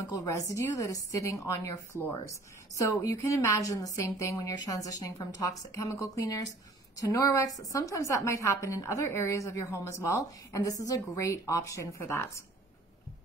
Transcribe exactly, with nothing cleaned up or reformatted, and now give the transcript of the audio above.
Residue that is sitting on your floors. So you can imagine the same thing when you're transitioning from toxic chemical cleaners to Norwex. Sometimes that might happen in other areas of your home as well, and this is a great option for that.